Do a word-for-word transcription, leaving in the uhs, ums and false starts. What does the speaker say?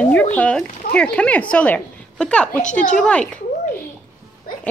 And your pug. Here, come here, Solaire. Look up. Which did you like?